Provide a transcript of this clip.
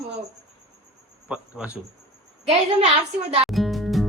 પાછું. ગાઈઝ, અમે આરસી.